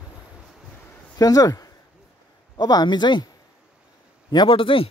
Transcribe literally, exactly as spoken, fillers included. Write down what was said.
के सर, अब हामी चाहिँ यहाँबाट चाहिँ।